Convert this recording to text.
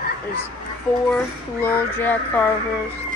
There's 4 little Jack Carvers.